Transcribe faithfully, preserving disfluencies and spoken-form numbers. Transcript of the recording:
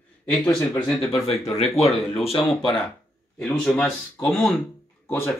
Esto es el presente perfecto. Recuerden, lo usamos para el uso más común, cosas.